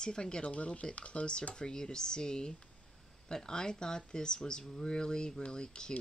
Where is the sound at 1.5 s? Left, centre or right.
Left.